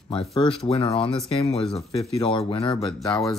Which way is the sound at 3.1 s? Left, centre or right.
Centre.